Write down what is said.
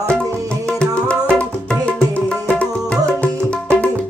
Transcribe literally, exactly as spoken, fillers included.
में राम खेले होली।